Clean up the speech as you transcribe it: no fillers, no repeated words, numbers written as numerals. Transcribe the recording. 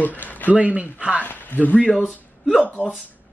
Flaming Hot Doritos Locos.